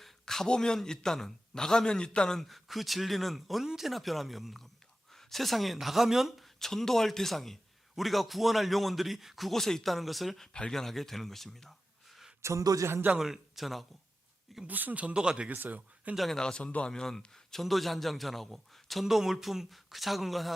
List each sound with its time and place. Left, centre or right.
0.0 s a sound: centre
0.8 s a man's voice: centre
2.4 s a man's voice: centre
6.4 s a man's voice: centre
13.1 s a man's voice: centre
14.7 s speech: right
15.0 s speech: right
15.5 s speech: right
16.1 s a man's voice: centre
16.4 s a man's voice: centre
19.0 s a man's voice: centre